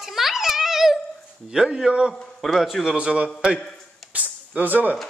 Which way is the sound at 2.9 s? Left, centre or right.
Right.